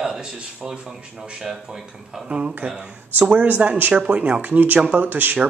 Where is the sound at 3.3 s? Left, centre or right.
Right.